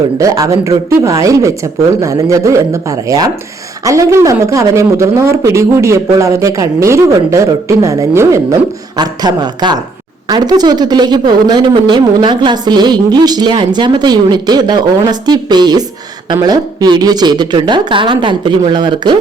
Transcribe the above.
കൊണ്ട് അവൻ റൊട്ടി വായിൽ വെച്ചപ്പോൾ നനഞ്ഞത് എന്ന് പറയാം. അല്ലെങ്കിൽ നമുക്ക് അവനെ മുതിർന്നവർ പിടികൂടിയപ്പോൾ അവന്റെ കണ്ണീര് കൊണ്ട് റൊട്ടി നനഞ്ഞു എന്നും അർത്ഥമാക്കാം. അടുത്ത ചോദ്യത്തിലേക്ക് പോകുന്നതിന് മുന്നേ മൂന്നാം ക്ലാസ്സിലെ ഇംഗ്ലീഷിലെ അഞ്ചാമത്തെ unit the honesty pays നമ്മൾ വീഡിയോ ചെയ്തിട്ടുണ്ട്. കാണാൻ താല്പര്യമുള്ളവർക്ക്.